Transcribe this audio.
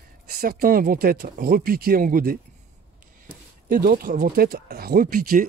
Certains vont être repiqués en godet et d'autres vont être repiqués.